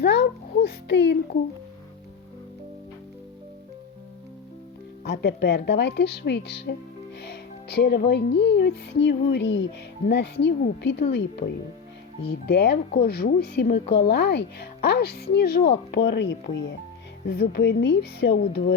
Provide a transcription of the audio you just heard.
Хустинку. А тепер давайте швидше. Червоніють снігурі на снігу під липою. Йде в кожусі Миколай, аж сніжок порипує. Зупинився у дворі.